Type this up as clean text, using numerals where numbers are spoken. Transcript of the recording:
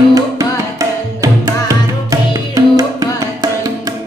પતંગ, મારો પીળો પતંગ.